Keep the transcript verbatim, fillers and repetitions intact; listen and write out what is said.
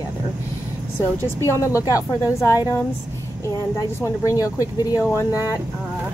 Together. So just be on the lookout for those items. And I just wanted to bring you a quick video on that. Uh,